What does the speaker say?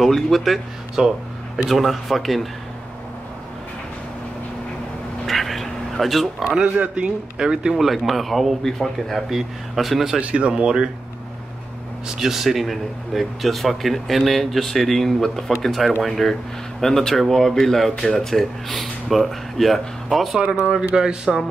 Slowly with it. So I just wanna fucking drive it. I just honestly, I think everything will, like, my heart will be fucking happy as soon as I see the motor. It's just sitting in it, like just fucking in it, just sitting with the fucking sidewinder and the turbo. I'll be like, okay, that's it. But yeah, also I don't know if you guys saw.